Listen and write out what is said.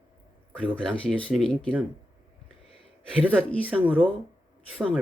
그리고 그 당시 예수님의 인기는 헤로드 이상으로 추앙을